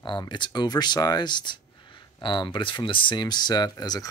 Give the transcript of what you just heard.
It's oversized, but it's from the same set as a